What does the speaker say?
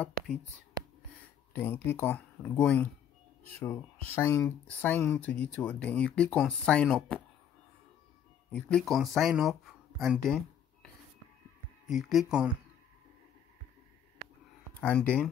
It, then you click on going. So sign into GTWorld. Then you click on sign up. You click on sign up, and then you click on, and then.